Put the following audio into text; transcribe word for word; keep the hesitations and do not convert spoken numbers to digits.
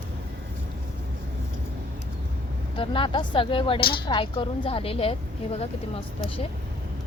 तर ना आता सगळे वडे ना फ्राय करून झालेले आहेत. हे बघा किती मस्त असे.